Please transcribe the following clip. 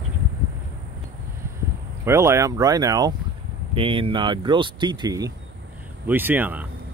Well, I am right now in Grosse Tete, Louisiana.